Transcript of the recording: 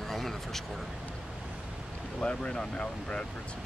Home in the first quarter. Can you elaborate on Allen Bradford's